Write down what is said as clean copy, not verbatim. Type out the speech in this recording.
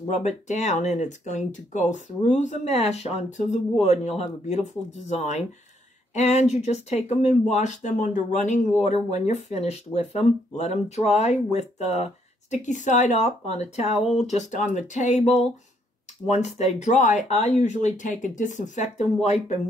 Rub it down and it's going to go through the mesh onto the wood and you'll have a beautiful design. And you just take them and wash them under running water when you're finished with them. Let them dry with the sticky side up on a towel, just on the table. Once they dry, I usually take a disinfectant wipe and